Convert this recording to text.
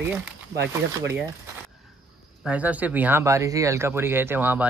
है, बाकी सब तो बढ़िया है। भाई साहब सिर्फ यहाँ बारिश ही, अलकापुरी गए थे वहाँ बारिश।